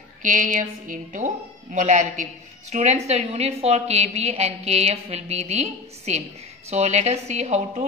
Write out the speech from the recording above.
Kf into molality. Students, the unit for Kb and Kf will be the same. So let us see how to